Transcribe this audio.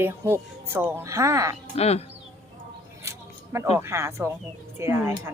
625 อืม มันออก526เสียดายค่ะ